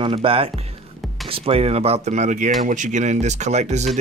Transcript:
On the back, explaining about the Metal Gear and what you get in this collector's edition.